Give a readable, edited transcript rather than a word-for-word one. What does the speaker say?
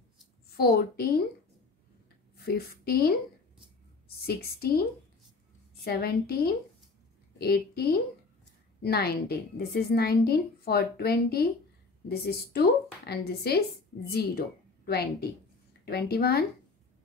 14, 15, 16, 17, 18, 19. This is 19. For 20, this is 2 and this is 0. 20, 21.